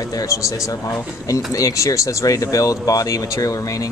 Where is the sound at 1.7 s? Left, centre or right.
Left.